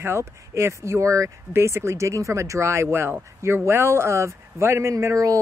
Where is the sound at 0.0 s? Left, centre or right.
Right.